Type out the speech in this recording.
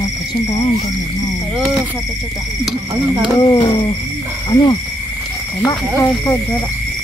Cái trên đó không có nó. Alo, thôi thôi thôi đó.